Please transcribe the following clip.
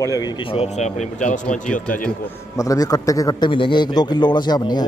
वाले हो गए, इनकी शॉप्स हैं अपनी, ज़्यादा सामान चाहिए होता है जिनको। मतलब ये कट्टे के कट्टे मिलेंगे, 1-2 किलो वाला हिसाब नहीं है।